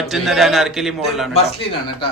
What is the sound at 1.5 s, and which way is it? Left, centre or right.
Speech, centre.